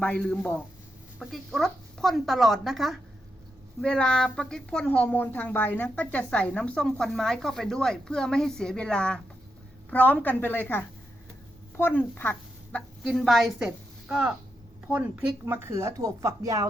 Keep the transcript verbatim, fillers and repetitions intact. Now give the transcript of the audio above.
ใบลืมบอกป้ากิ๊กรดพ่นตลอดนะคะ เวลาป้ากิ๊กพ่นฮอร์โมนทางใบนะก็จะใส่น้ำส้มควันไม้เข้าไปด้วย เพื่อไม่ให้เสียเวลา พร้อมกันไปเลยค่ะ พ่นผัก กินใบเสร็จก็พ่นพริกมะเขือถั่วฝักยาว